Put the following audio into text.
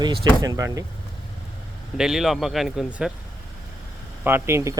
Registration బండి ఢిల్లీలో అమ్మకానికి ఉంది సార్. పార్టీ ఇంటికి.